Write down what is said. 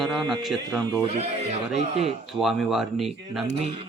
నక్షత్రం రోజు ఎవరైతే స్వామివారిని నమ్మి.